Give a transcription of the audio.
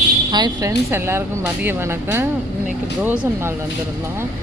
Hi friends, எல்லாருக்கும் மதிய வணக்கம். இன்றைக்கி ப்ரோசன் மால் வந்திருந்தோம்.